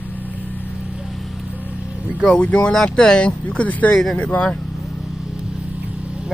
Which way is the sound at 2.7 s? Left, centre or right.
Centre.